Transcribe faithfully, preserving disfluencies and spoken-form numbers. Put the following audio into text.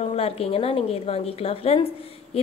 இருக்கீங்கன்னா நீங்கள் இது வாங்கிக்கலாம் ஃப்ரெண்ட்ஸ்.